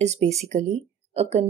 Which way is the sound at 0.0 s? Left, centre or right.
Right.